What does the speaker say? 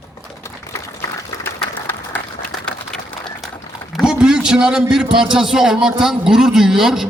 Bu büyük çınarın bir parçası olmaktan gurur duyuyor.